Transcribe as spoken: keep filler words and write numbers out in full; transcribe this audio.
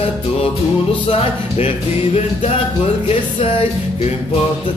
Tu lo sai, per diventare quel che sei, che importa.